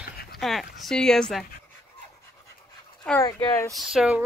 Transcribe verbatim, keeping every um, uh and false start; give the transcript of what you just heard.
Alright, see you guys then. Alright guys, so.